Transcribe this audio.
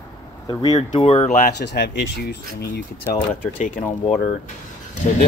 The rear door latches have issues. I mean, you can tell that they're taking on water. So